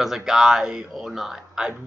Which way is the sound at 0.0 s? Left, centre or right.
Centre.